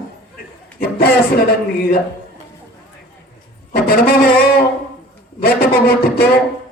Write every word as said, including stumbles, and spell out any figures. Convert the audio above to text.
ಇಂಥ ಹೆಸರು ಈಗ. ಒಬ್ಬ ಹೆಣ್ಮಗಳು ಗಂಡು ಮಗು ಹುಟ್ಟಿತ್ತು.